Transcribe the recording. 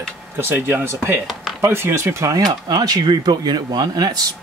Because they're done as a pair. Both units been playing up. I actually rebuilt unit 1, and that's